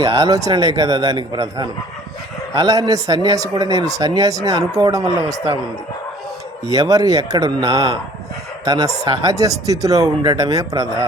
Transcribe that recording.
ఆలోచనలే కదా దానికి ప్రధానం. అలానే సన్యాసి కూడా నేను సన్యాసిని అనుకోవడం వల్ల వస్తూ ఉంది. ఎవరు ఎక్కడున్నా తన సహజ స్థితిలో ఉండటమే ప్రధానం.